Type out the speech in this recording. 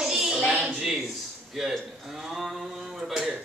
Phalanges. Good. What about here?